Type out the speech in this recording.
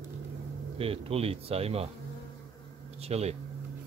Pet ulica ima pčele.